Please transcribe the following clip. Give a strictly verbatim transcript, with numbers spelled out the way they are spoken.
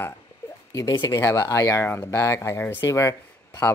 You basically have an I R on the back, I R receiver, power.